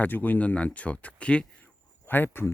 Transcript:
가지고 있는 난초, 특히 화해품.